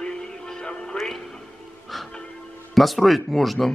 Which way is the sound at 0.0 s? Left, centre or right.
Centre.